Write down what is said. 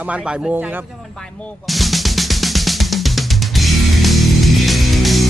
ประมาณบ่ายโมงครับ ประมาณบ่ายโมงกว่า